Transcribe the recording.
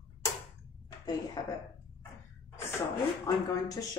There you have it. So I'm going to show